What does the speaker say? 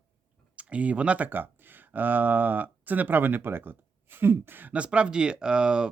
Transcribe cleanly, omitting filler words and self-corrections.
І вона така. Це неправильний переклад. Насправді.